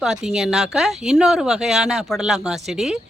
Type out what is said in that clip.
பார்த்தீங்கன்னாக்கா இன்னொரு வகையான புடலங்காய் செடி.